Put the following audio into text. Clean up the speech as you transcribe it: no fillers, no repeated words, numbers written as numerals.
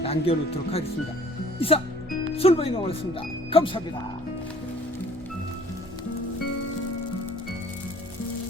남겨놓도록 하겠습니다. 이상 솔바이 농원이었습니다. 감사합니다.